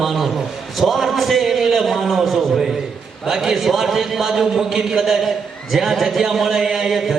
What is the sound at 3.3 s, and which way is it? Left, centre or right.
A man's voice, centre.